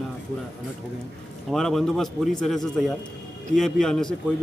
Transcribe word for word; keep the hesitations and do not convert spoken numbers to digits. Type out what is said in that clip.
पूरा अलर्ट हो गए हैं। हमारा बंदोबस्त पूरी तरह से तैयार, P I P आने से कोई भी।